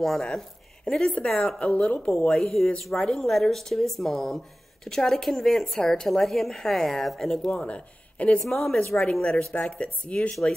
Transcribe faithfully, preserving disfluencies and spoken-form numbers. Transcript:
Iguana. And it is about a little boy who is writing letters to his mom to try to convince her to let him have an iguana. And his mom is writing letters back that usually